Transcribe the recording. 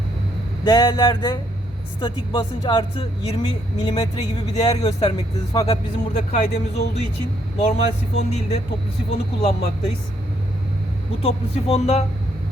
Değerlerde statik basınç artı 20 mm gibi bir değer göstermektedir. Fakat bizim burada kaidemiz olduğu için normal sifon değil de toplu sifonu kullanmaktayız. Bu toplu sifonda